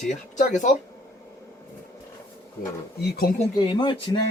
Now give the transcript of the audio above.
합작해서 이 건콩 게임을 진행.